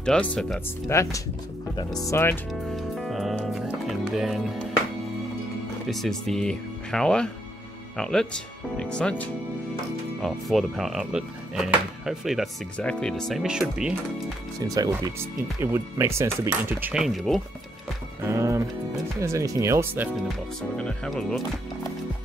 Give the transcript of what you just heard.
Does, so that's that. So put that aside. And then this is the power outlet. Excellent. Oh, for the power outlet, and hopefully that's exactly the same. It should be. Seems like it would make sense to be interchangeable. I don't think there's anything else left in the box, so we're going to have a look.